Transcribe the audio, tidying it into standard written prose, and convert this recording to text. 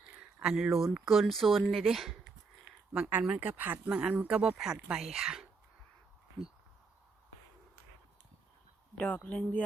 อันโหลนเกินโซนเลยเด้ บางอันมันก็ผลัด บางอันมันก็บ่ผลัดใบค่ะ นี่ ดอกเหลื